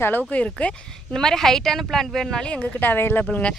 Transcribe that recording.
அளவுக்கு இருக்குது. இந்த மாதிரி ஹைட்டான பிளான்ட் வேணுனாலும் எங்ககிட்ட அவைலபிளுங்க.